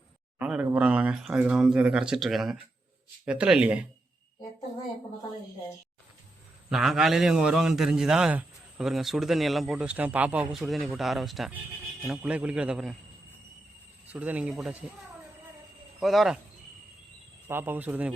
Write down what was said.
ஆள் எடுக்க போகிறாங்களாங்க. அதுக்கு தான் வந்து இதை கரைச்சிட்டு இருக்காங்க. வெத்தலை இல்லையே. எத்தனை தான் எப்போ பார்த்தாலும் இல்லை. நான் காலையில இவங்க வருவாங்கன்னு தெரிஞ்சு தான் பாருங்க சுடு தண்ணி எல்லாம் போட்டு வச்சிட்டேன். பாப்பாவுக்கும் சுடு தண்ணி போட்டு ஆற வச்சிட்டேன். ஏன்னா குள்ளே குளிக்கிறத பாருங்க. சுடு தண்ணி இங்கே போட்டாச்சு. ஓ தவற பாப்பாவுக்கும் சுடு தண்ணி.